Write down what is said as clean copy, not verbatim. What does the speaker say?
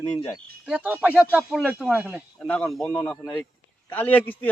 নিন যায়। এত পয়সার চাপ পড়লে তোমার এখানে? না, কোন বন্ধন আছে না, এই কালিয়া কিস্তি।